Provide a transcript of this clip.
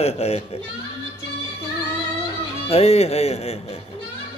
हाय हाय हाय हाय।